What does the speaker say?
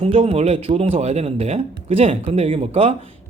동접은 원래 주어 동사 와야 되는데, 그지? 근데 여기 뭘까?